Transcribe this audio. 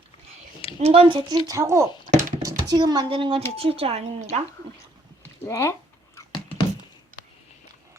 이건 제출차고 지금 만드는 건 제출차 아닙니다. 왜?